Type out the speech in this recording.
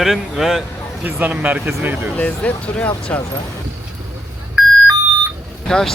Ve pizzanın merkezine gidiyoruz. Lezzet turu yapacağız ya. Arkadaşlar.